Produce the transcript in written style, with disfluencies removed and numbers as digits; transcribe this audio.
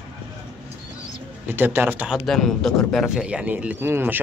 انت بتعرف تحضن والذكر بيعرف، يعني الاتنين ما شاء.